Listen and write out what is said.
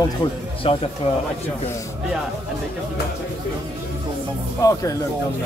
Komt goed, ik zou het even opzoeken. Ja, en ik heb die website dus die komen dan. Oké, leuk. Dan.